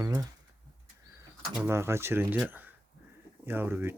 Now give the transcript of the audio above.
Vallahi kaçırınca yavru büyüt.